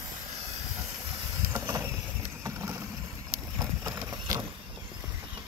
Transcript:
(no speech)